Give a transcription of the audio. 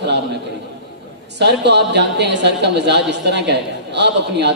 खराब ना करें। सर को आप जानते हैं, सर का मिजाज इस तरह का है, आप अपनी।